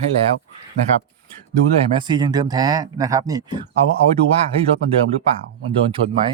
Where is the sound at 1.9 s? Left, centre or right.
Centre.